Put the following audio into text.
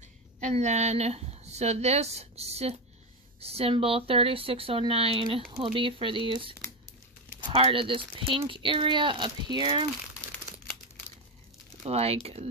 And then, so this symbol 3609 will be for these part of this pink area up here, like